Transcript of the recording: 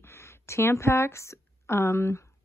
Tampax.